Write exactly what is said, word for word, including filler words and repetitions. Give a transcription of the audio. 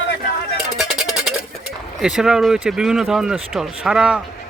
এছাড়াও রয়েছে বিভিন্ন ধরনের স্টল। সারা।